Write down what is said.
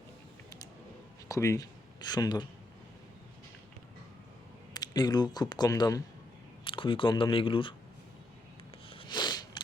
খুবই সুন্দর। এগুলো খুব কম দাম, খুবই কম দাম এগুলোর।